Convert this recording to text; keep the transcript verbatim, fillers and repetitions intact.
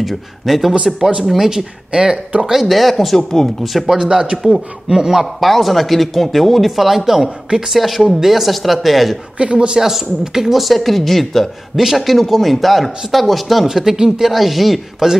Né? Então você pode simplesmente é, trocar ideia com o seu público. Você pode dar tipo uma, uma pausa naquele conteúdo e falar, então, o que que você achou dessa estratégia? O que que você, o que que você acredita? Deixa aqui no comentário. Se está gostando, você tem que interagir, fazer